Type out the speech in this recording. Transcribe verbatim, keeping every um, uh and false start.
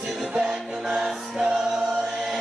To the back of my skull.